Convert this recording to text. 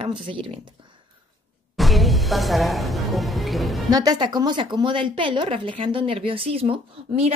Vamos a seguir viendo. ¿Qué pasará con Joaquín? Nota hasta cómo se acomoda el pelo, reflejando nerviosismo. Mira.